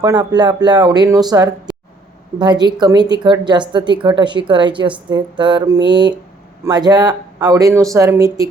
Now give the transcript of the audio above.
आपण आपल्या आपल्या आवडीनुसार भाजी कमी तिखट, जास्त तिखट अशी करायची असते. तर मी माझ्या आवडीनुसार मी.